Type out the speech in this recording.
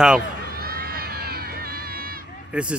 How this is.